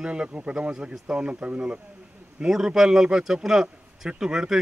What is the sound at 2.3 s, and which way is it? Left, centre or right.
A man's voice, centre.